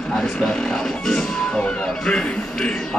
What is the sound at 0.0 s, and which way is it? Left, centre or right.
Vehicle, centre.